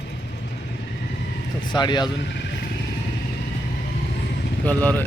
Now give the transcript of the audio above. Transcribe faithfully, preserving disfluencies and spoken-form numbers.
तर साडी अजून कलर.